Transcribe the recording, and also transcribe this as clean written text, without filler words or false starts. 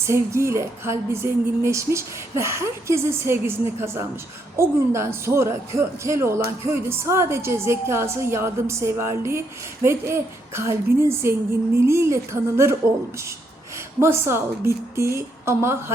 Sevgiyle kalbi zenginleşmiş ve herkesin sevgisini kazanmış. O günden sonra Keloğlan köyde sadece zekası, yardımseverliği ve de kalbinin zenginliğiyle tanınır olmuş. Masal bitti ama.